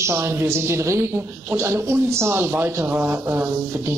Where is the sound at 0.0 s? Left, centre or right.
Right.